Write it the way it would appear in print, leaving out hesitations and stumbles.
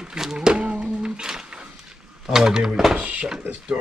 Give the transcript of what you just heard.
Around. All I did was just shut this door.